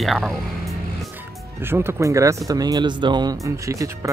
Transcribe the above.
Junto com o ingresso também eles dão um ticket para